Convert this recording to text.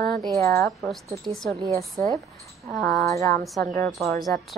এয়া প্ৰস্তুতি চলি আছে ৰামচন্দ্ৰৰ বৰযাত্ৰা।